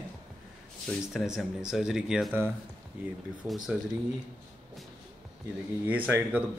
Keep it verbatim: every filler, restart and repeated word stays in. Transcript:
तो इस तरह से हमने सर्जरी किया था। ये बिफोर सर्जरी, ये देखिए ये साइड का तो।